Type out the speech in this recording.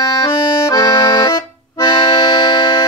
(no speech)